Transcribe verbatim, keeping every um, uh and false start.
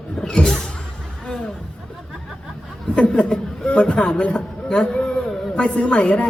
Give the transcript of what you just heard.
มันผ่านไปแล้วนะ ไปซื้อใหม่ก็ได้